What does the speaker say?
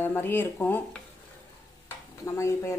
மாதிரியே இருக்கும். நம்ம இப்போ.